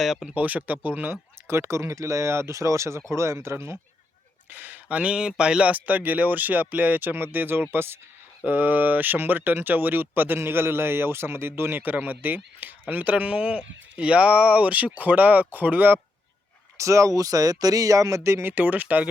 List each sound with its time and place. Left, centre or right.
0.0 s speech: centre
0.3 s speech: right
1.5 s speech: right
4.4 s speech: right
16.7 s speech: right
18.5 s speech: right